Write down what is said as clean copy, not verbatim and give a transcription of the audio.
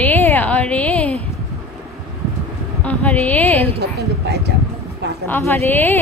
আরে আহারে আহারে।